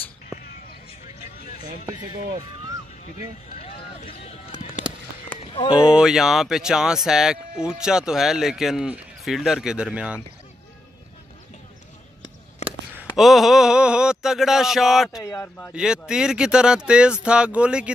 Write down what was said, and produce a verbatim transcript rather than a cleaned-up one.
पैंतीस एक ओवर कितने? ओ, यहाँ पे चांस है, ऊंचा तो है लेकिन फील्डर के दरमियान। ओ हो हो हो, तगड़ा शॉट! ये तीर की तरह तेज था, गोली की।